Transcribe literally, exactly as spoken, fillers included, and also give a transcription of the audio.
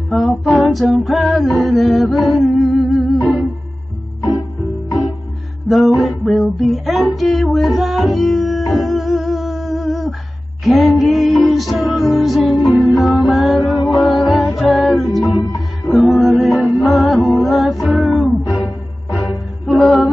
Up on some crowded avenue, though it will be empty without you. Can't get used to losing you, no matter what I try to do. Gonna live my whole life through love.